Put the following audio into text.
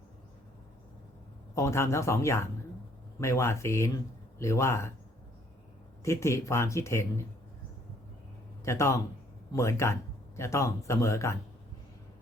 องค์ธรรมทั้งสองอย่าง ไม่ว่าศีลหรือว่า ทิฏฐิความคิดเห็น จะต้องเหมือนกัน จะต้องเสมอกัน